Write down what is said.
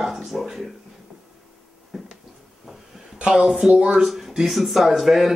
Bath is located. Tile floors, decent sized vanity.